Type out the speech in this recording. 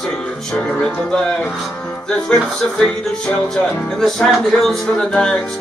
Tea and sugar in the bags. There's whips of feed and shelter in the sandhills for the nags.